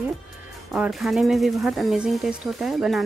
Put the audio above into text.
है और खाने में भी बहुत अमेजिंग टेस्ट होता है। बनाना।